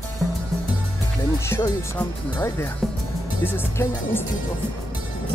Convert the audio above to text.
Let me show you something right there. This is Kenya Institute of